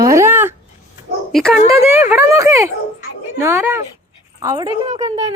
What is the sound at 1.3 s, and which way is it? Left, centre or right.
Speech, centre.